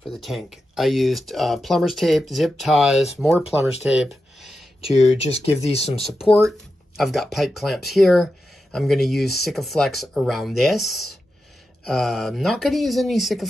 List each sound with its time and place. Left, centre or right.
0.0 s speech: centre
4.8 s speech: left
7.0 s speech: centre